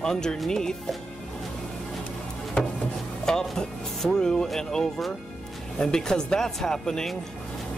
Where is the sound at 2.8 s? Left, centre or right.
Centre.